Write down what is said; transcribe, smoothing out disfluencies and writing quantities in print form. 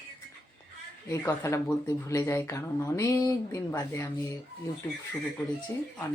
এই কথাটা বলতে ভুলে যাই, কারণ অনেক দিন বাদে আমি ইউটিউব শুরু করেছি। অনেক।